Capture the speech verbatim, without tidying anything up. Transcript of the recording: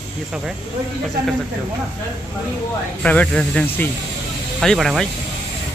ये सब है, परचेज कर सकते हो। प्राइवेट रेसिडेंसी खाली पड़ा है भाई।